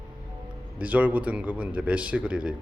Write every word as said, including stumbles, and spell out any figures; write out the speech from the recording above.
Reserve 등급은 이제 mesh 그릴이.